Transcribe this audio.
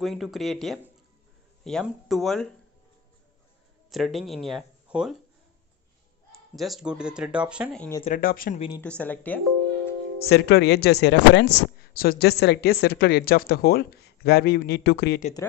Going to create a M12 threading in a hole. Just go to the thread option. In a thread option, we need to select a circular edge as a reference. So just select a circular edge of the hole where we need to create a thread.